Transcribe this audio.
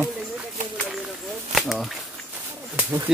Oo.